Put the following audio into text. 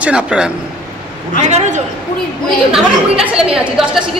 আপনারা? 11 জন। 20 জন, আমরা 20টা ছেলে মেয়ে আছি, 10টা শিবির।